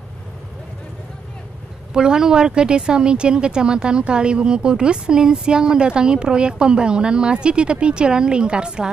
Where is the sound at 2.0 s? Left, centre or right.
Centre.